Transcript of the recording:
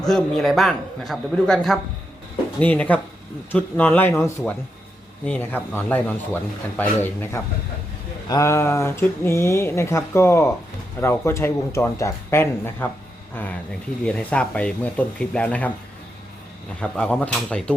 เพิ่มมีอะไรบ้างนะครับเดี๋ยวไปดูกันครับ นี่นะครับชุดนอนไร่นอนสวน นี่นะครับนอนไร่นอนสวนกันไปเลยนะครับ ชุดนี้นะครับก็เราก็ใช้วงจรจากแป้นนะครับอย่างที่เรียนให้ทราบไปเมื่อต้นคลิปแล้วนะครับ เอาก็มาทำใส่ตู้